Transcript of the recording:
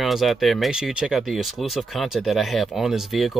Out there, make sure you check out the exclusive content that I have on this vehicle.